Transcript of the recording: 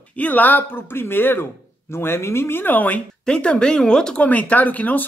E lá pro primeiro, não é mimimi não, hein? Tem também um outro comentário que não